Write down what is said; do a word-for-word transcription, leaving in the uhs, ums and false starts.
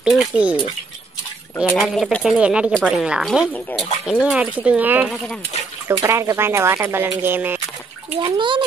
பிங்கி. எல்லாரும் ரெண்டு பேர் சேர்ந்து என்ன அடிக்க போறீங்களா? என்னையும் அடிச்சிட்டீங்க. சூப்பராக இருக்குப்பா இந்த water balloon game. என்னையே.